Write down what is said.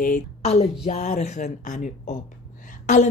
Alle jarigen aan u op. Alle.